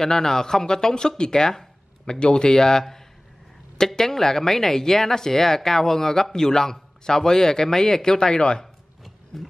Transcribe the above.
Cho nên là không có tốn sức gì cả. Mặc dù thì chắc chắn là cái máy này giá nó sẽ cao hơn gấp nhiều lần so với cái máy kéo tay rồi.